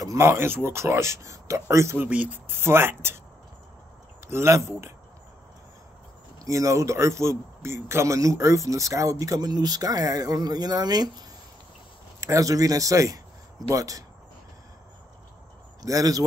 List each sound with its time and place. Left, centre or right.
0.0 s speech: right
2.0 s speech: centre
4.3 s speech: right
6.4 s speech: right
12.2 s speech: right
15.8 s speech: right